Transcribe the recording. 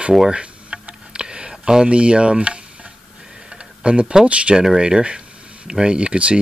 On the pulse generator, right, you could see